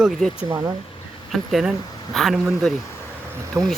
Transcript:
추억이 됐지만은 한때는 많은 분들이 동시.